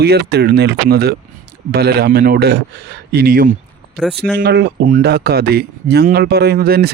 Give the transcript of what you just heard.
ഉയർത്തെഴുന്നേൽക്കുന്നത്. ബലരാമനോട് ഇനിയും പ്രശ്നങ്ങൾ ഉണ്ടാക്കാതെ ഞങ്ങൾ പറയുന്നതനുസരിച്ച്.